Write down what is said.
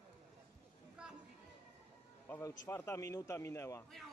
Paweł, czwarta minuta minęła.